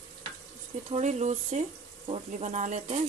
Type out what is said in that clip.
इसकी थोड़ी लूज सी पोटली बना लेते हैं।